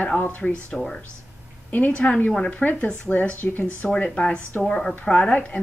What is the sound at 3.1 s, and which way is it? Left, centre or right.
Speech, centre.